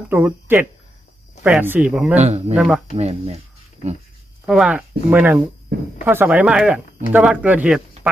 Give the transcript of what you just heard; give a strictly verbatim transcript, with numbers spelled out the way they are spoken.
ตัวเจ็ดแปดสี่บ่แม่น เออแม่น แม่นบ่ แม่นแม่น เพราะว่าเมื่อนั้นพอสบายมาเอื้อนแต่ว่าเกิดเหตุ